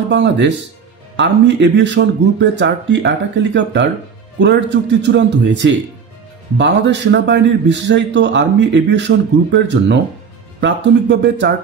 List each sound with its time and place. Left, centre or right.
0.1 s a man's voice: right